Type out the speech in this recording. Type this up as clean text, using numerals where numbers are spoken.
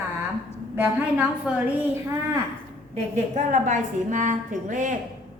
3 แบ่งให้น้องเฟอร์รี่ 5 เด็กๆก็ระบายสีมาถึงเลข